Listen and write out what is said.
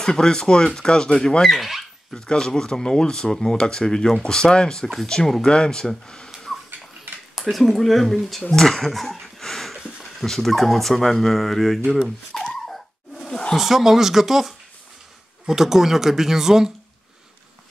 Происходит каждое одевание, перед каждым выходом на улицу, вот мы вот так себя ведем, кусаемся, кричим, ругаемся. Поэтому гуляем мы не часто. Мы все так эмоционально реагируем. Ну все, малыш готов. Вот такой у него комбинезон.